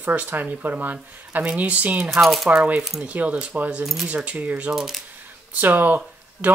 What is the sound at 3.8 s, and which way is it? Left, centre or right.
Speech, centre.